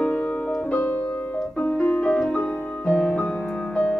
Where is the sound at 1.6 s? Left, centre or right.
Left.